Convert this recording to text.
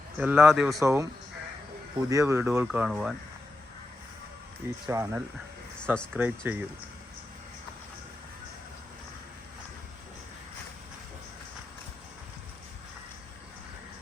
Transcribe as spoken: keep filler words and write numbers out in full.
എല്ലാ ദിവസവും പുതിയ വീടുകൾ കാണുവാൻ ഈ ചാനൽ സബ്സ്ക്രൈബ് ചെയ്യൂ.